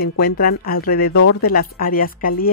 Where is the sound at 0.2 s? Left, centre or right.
Left.